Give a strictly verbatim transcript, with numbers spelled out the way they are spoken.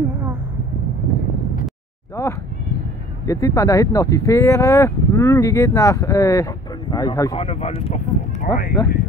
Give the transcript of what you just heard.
So, jetzt sieht man da hinten noch die Fähre. Hm, die geht nach... Äh, ah, ich hab ich, Karneval ist doch vorbei. Was?